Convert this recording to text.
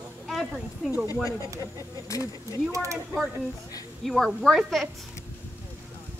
Every single one of you. You are important. You are worth it.